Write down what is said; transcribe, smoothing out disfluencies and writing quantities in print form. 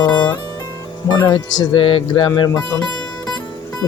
মনে হইতেছে যে গ্রামের মতন।